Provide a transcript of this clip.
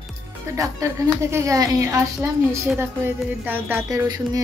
তো ডাক্তারখানা থেকে আসলাম, এসে দেখো এই দাঁতের ওষুধ নিয়ে।